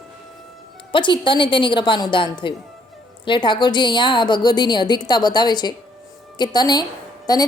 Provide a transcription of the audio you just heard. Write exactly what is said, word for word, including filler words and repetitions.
પછી તને તેની કૃપાનું દાન થયું. એટલે ઠાકોરજી અહીંયા આ ભગવતીની અધિકતા બતાવે છે કે તને તને.